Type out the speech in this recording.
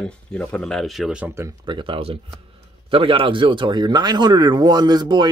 You know, put in a Magic Shield or something, break 1,000. Then we got Auxillataur here, 901. This boy